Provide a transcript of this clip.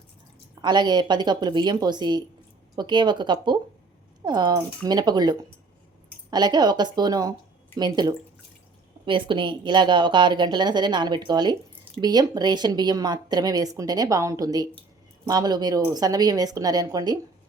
అలాగే 10 కప్పులు బియ్యం పోసి ఒకే ఒక కప్పు మినపగుళ్ళు, అలాగే ఒక స్పూను మెంతులు వేసుకుని ఇలాగా ఒక 6 గంటలైనా సరే నానబెట్టుకోవాలి. బియ్యం రేషన్ బియ్యం మాత్రమే వేసుకుంటేనే బాగుంటుంది. మామూలు మీరు సన్న బియ్యం వేసుకున్నారే అనుకోండి.